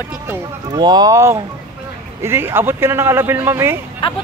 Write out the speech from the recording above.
42. Wow! Hindi, abot ka na ng Alabel, ma'am eh. Abot.